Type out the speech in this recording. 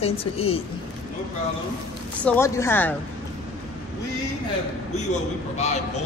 To eat. No problem. So what do you have? We provide.